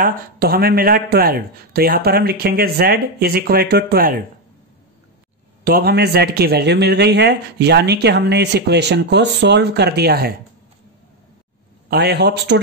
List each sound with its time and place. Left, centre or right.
0.0 s speech: right
5.6 s a man's voice: right
11.9 s a man's voice: right